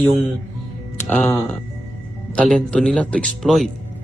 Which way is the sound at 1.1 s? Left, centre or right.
Centre.